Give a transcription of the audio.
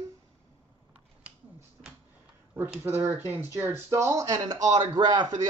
Rookie for the Hurricanes, Jared Staal, and an autograph for the